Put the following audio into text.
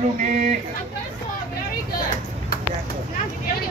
ลูกนี้ Very good.